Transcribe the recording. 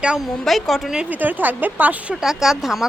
এটাও মুম্বাই কটনের ভিতরে থাকবে, 500 টাকা ধামা।